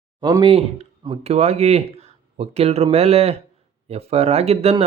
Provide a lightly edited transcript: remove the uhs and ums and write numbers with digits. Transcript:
ಸ್ವಾಮಿ, ಮುಖ್ಯವಾಗಿ ವಕೀಲರ ಮೇಲೆ FIR ಆಗಿದ್ದನ್ನು.